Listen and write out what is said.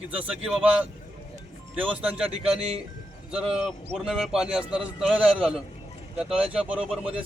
की जसं की बाबा देवस्थानच्या ठिकाणी जर पूर्ण वेळ पाणी असणारं तळं तयार झालं, त्या तळ्याच्या बरोबरमध्ये.